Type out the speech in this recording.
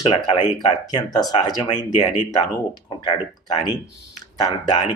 కలయిక అత్యంత సహజమైంది అని తను ఒప్పుకుంటాడు. కానీ దానికి.